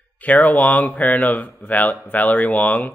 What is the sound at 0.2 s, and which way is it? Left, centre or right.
Speech, left.